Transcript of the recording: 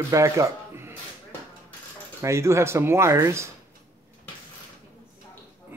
Back up. Now you do have some wires.